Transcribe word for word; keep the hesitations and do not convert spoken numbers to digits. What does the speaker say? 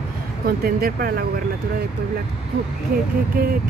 Contender para la gobernatura de Puebla. ¿Qué, qué, qué,